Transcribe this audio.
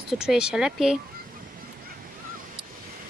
Czuję się lepiej.